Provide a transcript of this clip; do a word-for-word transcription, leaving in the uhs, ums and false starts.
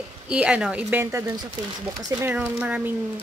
I, ano, ibenta dun sa Facebook kasi meron maraming.